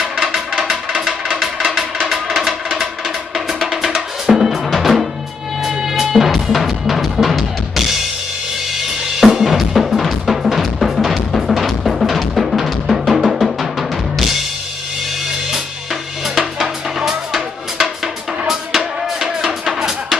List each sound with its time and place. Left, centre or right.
0.0 s music: centre
4.3 s drum: centre
4.6 s music: centre
5.6 s music: centre
8.7 s drum kit: centre
9.4 s drum: centre
16.3 s music: centre